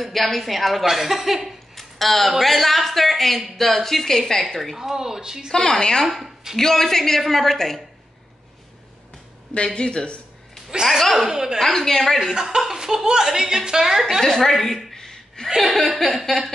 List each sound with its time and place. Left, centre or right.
0.0 s a woman's voice: centre
0.8 s speech: centre
1.8 s a sound: centre
2.3 s a woman's voice: centre
4.7 s speech: centre
5.5 s a woman's voice: centre
9.8 s speech: left
10.9 s a woman's voice: centre
11.2 s speech: centre
11.7 s a woman's voice: centre
12.4 s a woman's voice: centre
14.2 s a woman's voice: centre
15.0 s a sound: centre
15.4 s a woman's voice: centre